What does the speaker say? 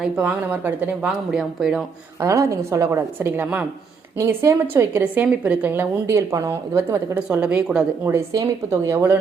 இப்போ வாங்கின மார்க் அடுத்த டைம் வாங்க முடியாமல் போயிடும். அதனால் நீங்கள் சொல்லக்கூடாது, சரிங்களாம்மா? நீங்கள் சேமித்து வைக்கிற சேமிப்பு இருக்குங்களா, உண்டியல் பணம், இது பற்றி மற்றக்கிட்ட சொல்லவே கூடாது. உங்களுடைய சேமிப்பு தொகை எவ்வளோ.